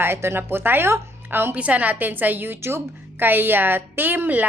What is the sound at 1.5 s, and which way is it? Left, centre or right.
A woman's voice, right.